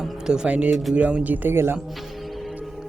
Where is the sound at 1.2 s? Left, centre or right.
Right.